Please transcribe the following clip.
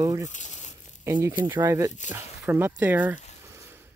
And you can drive it from up there.